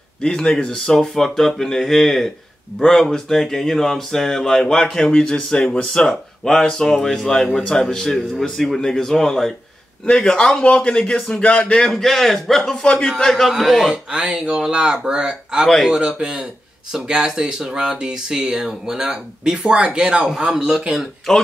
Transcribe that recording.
These niggas are so fucked up in their head. Bruh was thinking, you know what I'm saying? Like, why can't we just say what's up? Why it's always like, what type of shit? We'll see what niggas on. Like, nigga, I'm walking to get some goddamn gas. Bro, the fuck you think I'm doing? I ain't gonna lie, bruh. I pulled up in some gas stations around DC, and before I get out, I'm looking. Oh,